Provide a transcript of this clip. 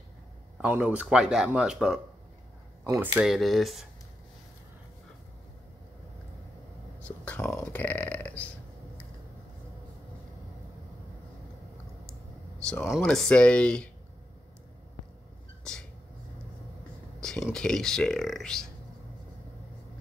I don't know if it's quite that much, but I want to say it is. So Comcast. So I'm going to say 10K shares.